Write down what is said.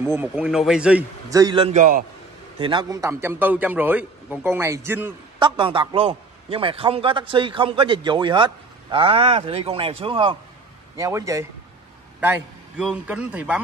Mua một con Innova G lên G thì nó cũng tầm 140, 150. Còn con này zin tất tần tật luôn, nhưng mà không có taxi, không có dịch vụ gì hết. Đó, thì đi con này sướng hơn nha quý anh chị. Đây, gương kính thì bấm.